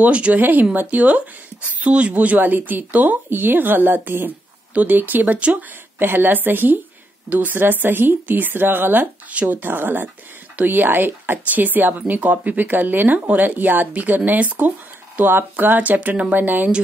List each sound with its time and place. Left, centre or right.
0.0 s a woman's voice: right
9.3 s speech: right
9.6 s a woman's voice: right